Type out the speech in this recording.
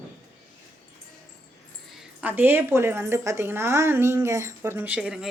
அதே போல் வந்து பார்த்திங்கன்னா நீங்கள் ஒரு நிமிஷம் இருங்க.